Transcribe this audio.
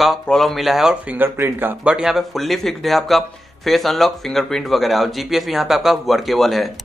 Problem मिला है और फिंगरप्रिंट का, बट यहाँ पे फुल्ली फिक्स्ड है आपका face unlock, fingerprint वगैरह, और जीपीएस भी यहाँ पे आपका वर्केबल है।